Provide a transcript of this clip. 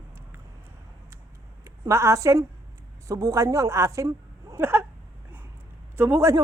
Maasim. Subukan nyo ang asim. Subukan nyo.